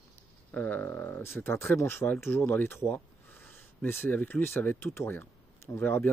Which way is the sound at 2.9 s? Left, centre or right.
Left.